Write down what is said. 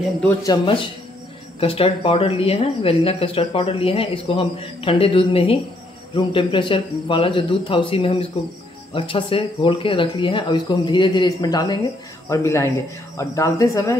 हम 2 चम्मच custard powder लिए हैं, vanilla custard powder लिए हैं। इसको हम ठंडे दूध में ही, रूम टेम्परेचर वाला जो दूध था उसी में हम इसको अच्छा से घोल के रख लिए हैं। अब इसको हम धीरे धीरे इसमें डालेंगे और मिलाएंगे। और डालते समय